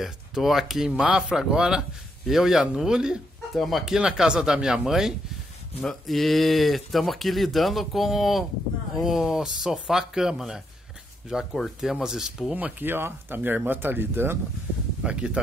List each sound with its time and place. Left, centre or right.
0.0 s speech: centre
3.5 s speech: centre
5.8 s speech: centre
12.5 s speech: right
12.8 s speech: right
15.0 s speech: right